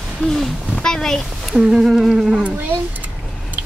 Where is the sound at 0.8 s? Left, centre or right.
Centre.